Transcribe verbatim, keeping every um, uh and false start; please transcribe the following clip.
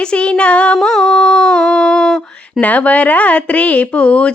చేసినామో Navratri పూజ.